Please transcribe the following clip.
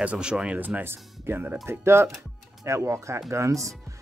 As I'm showing you this nice gun that I picked up at Walcott Guns.